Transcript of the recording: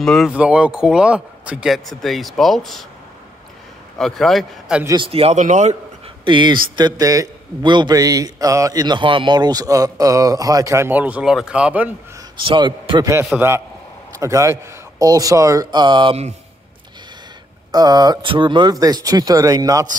Move the oil cooler to get to these bolts. Okay, and just the other note is that there will be in the higher models, higher K models, a lot of carbon, so prepare for that. Okay, also to remove, there's 213 nuts.